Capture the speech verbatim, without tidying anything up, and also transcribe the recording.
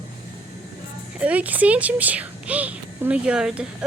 Öykü, senin için bir şey yok. Bunu gördü.